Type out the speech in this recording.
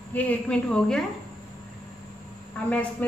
ये 1 मिनट हो गया है। अब मैं इसमें